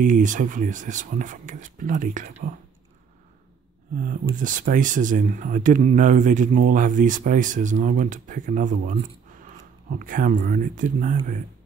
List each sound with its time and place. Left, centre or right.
0.0 s speech: right
4.0 s speech: right